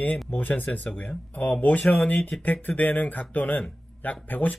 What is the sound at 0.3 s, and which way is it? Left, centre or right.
Speech, left.